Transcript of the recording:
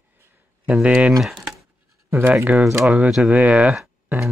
And then that goes over to there, and